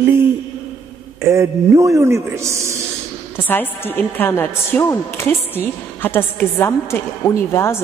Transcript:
A new universe. Das heißt, die Inkarnation Christi hat das gesamte Universum.